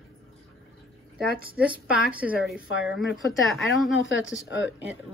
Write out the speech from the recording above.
This box is already fire. I'm going to put that, I don't know if that's a